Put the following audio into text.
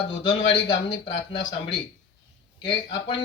દોધનવાડી ગામની પ્રાર્થના સાંભળી કે આપણને.